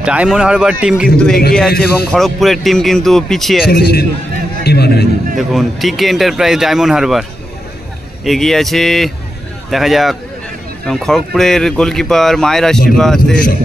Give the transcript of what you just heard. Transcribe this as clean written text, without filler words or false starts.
Diamond Harbour team কিন্তু এগিয়ে আছে এবং খড়গপুরের টিম কিন্তু পিছিয়ে আছে। দেখুন টিকে এন্টারপ্রাইজ ডায়মন্ড হারবার এগিয়ে আছে, দেখা যাক। এবং খড়গপুরের গোলকিপার মায়ের আশীর্বাদের।